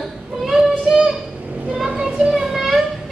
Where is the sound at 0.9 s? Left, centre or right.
Centre.